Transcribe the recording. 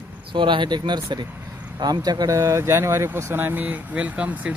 Swara hi tech nursery. आमच्याकडं जानेवारीपासून आम्ही welcome seed.